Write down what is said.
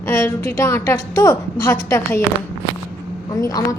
রুটিটা আটার তো, ভাতটা খাইয়ে দাও। আমাকে।